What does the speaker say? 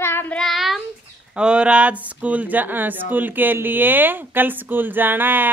राम राम। और आज स्कूल के लिए कल स्कूल जाना है।